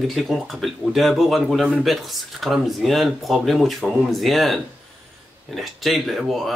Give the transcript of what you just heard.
قلت لكم قبل ودابا وغنقولها من بعد، خصك تقرا مزيان ال problème وتفهمو مزيان، يعني حتى.